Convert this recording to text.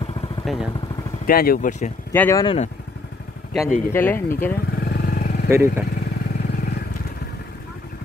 ક્યાં જવાનું? ત્યાં જવું પડશે. ત્યાં જવાનું ને? ત્યાં જઈએ. નીચે લે, નીચે લે. ફેરવી કાઢ.